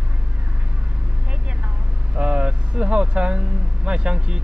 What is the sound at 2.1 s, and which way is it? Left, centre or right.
Vehicle, right.